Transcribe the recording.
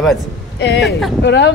Bazi.